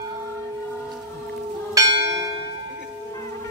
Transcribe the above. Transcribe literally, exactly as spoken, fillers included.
(no speech)